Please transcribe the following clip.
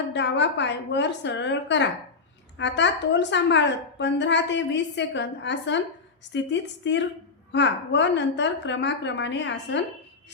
डावा पाय वर सरळ करा. आता तोल सांभाळत 15 ते 20 सेकंद आसन स्थितीत स्थिर व्हा व नंतर क्रमाक्रमाने आसन.